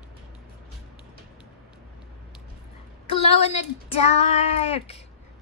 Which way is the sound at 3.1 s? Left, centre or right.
Centre.